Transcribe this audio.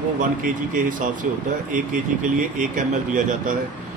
वो 1 kg के हिसाब से होता है। 1 kg के लिए 1 ml दिया जाता है।